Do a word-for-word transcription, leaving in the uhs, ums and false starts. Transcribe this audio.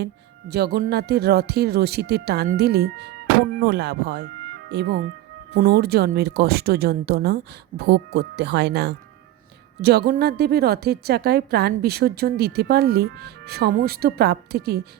জগন্নাথের রথের রশিতে টান দিলে পুণ্য লাভ হয় এবং পুনর্জন্মের কষ্ট যন্ত্রণা ভোগ করতে হয় না। জগন্নাথ দেবের রথের চাকায় প্রাণ বিসর্জন দিতে পারলে সমস্ত পাপ থেকে।